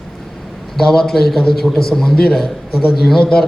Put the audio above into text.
गावातलं एखादं छोटंसं मंदिर आहे, त्याचा जीर्णोद्धार.